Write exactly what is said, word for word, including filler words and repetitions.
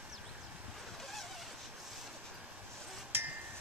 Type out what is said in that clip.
(no speech)